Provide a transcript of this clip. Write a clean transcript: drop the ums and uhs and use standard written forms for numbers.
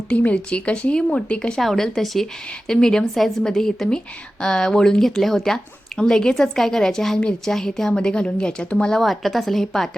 मिरची कशीही मोठी कशी आवडेल तशी, तर मीडियम साईजमध्ये इथं मी वळून घेतल्या होत्या. लगेचच काय करायचे, ह्या मिरच्या आहेत त्यामध्ये घालून घ्यायच्या. तुम्हाला वाटत असेल हे पातळ.